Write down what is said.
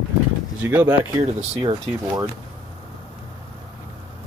As you go back here to the CRT board,